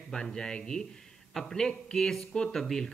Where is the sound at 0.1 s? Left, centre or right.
Centre.